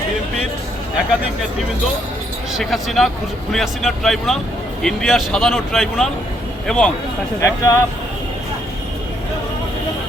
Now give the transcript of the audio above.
বিএনপির একাধিক নেতৃবৃন্দ শেখ হাসিনা, খুনি হাসিনার ট্রাইব্যুনাল, ইন্ডিয়ার সাজানো ট্রাইব্যুনাল এবং একটা।